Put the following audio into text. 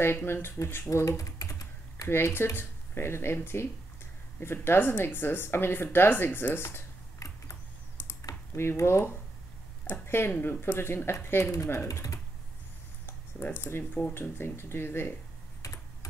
Statement which will create it empty. If it doesn't exist, I mean if it does exist, we will append, we'll put it in append mode. So that's an important thing to do there.